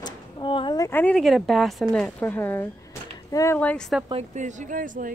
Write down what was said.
Oh, I need to get a bassinet for her. And I like stuff like this. You guys like.